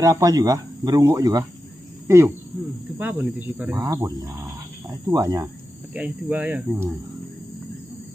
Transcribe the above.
Berapa juga? Berungguk juga. Ya, yuk. Itu babon itu sih. Babon lah. Ayah tuanya. Pakai ayah tua ya.